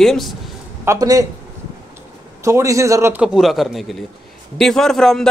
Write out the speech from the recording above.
Games अपने थोड़ी सी ज़रूरत को पूरा करने के लिए। Differ from the